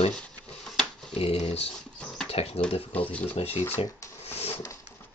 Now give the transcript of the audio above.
Is technical difficulties with my sheets here.